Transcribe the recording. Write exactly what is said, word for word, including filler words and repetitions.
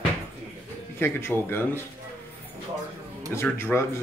You can't control guns. Is there drugs?